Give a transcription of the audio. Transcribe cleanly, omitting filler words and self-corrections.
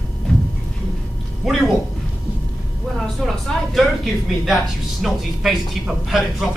What do you want? Well, I was told outside. Don't give me that, you snotty-faced heap of pellet.